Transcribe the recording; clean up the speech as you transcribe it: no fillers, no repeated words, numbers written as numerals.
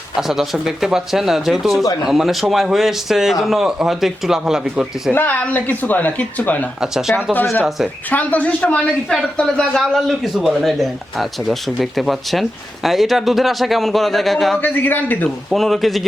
আচ্ছা দর্শক দেখতে পাচ্ছেন, যেহেতু কিচ্ছু কয় না। মানে সময় হয়ে এসেছে এই জন্য হয়তো একটু লাফালাফি করতেছে। না, এমনি কিছু কয় না, কিচ্ছু কয় না। আচ্ছা, শান্তশিষ্ট আছে। শান্তশিষ্ট মানে কি, পেটের তলে যা গা লাড়লেও কিছু বলে না, এই দেখেন। আচ্ছা দর্শক দেখতে পাচ্ছেন, এটার দুধের আশা কেমন করা যায় কাকা? 15 কেজি গ্যারান্টি দেবো। 15 কেজি।